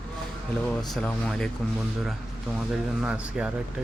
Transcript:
Hello, আসসালামু আলাইকুম বন্ধুরা, তোমাদের জন্য আজকে আরও একটা।